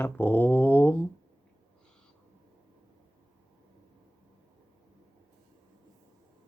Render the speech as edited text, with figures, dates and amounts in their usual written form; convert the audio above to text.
ครับผม